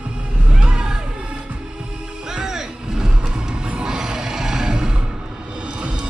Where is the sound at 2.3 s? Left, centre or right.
Centre.